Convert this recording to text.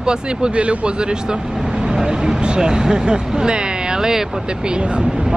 Poslednji put bili u pozorištu? Juče. Ne, lepo te pitam.